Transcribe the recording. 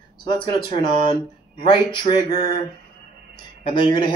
So that's going to turn on, right trigger, and then you're going to hit